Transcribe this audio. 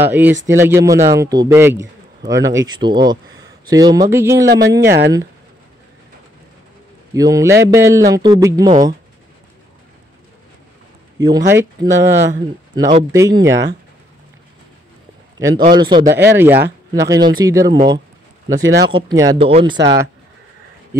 Is nilagyan mo ng tubig or ng H2O. So yung magiging laman niyan, yung level ng tubig mo, yung height na na-obtain niya, and also the area na kinonsider mo na sinakop niya doon sa.